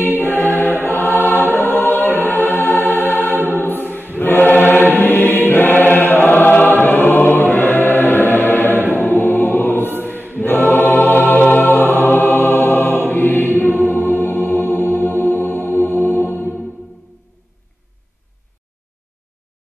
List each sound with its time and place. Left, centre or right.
0.2 s choir: left
13.8 s music: left